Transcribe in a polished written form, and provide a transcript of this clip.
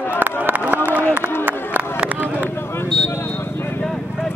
Μπράβο ρε φίλε!